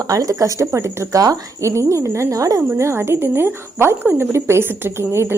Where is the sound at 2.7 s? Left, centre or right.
Right.